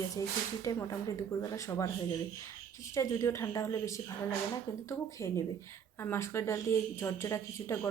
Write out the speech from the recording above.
আছে। এই খিচুড়িটাই মোটামুটি দুপুরবেলা সবার হয়ে যাবে। খিচুড়িটা যদিও ঠান্ডা হলে বেশি ভালো লাগে না, কিন্তু তবু খেয়ে নেবে। আর মাসকলাই ডাল দিয়ে ঝরঝরা খিচুড়িটা।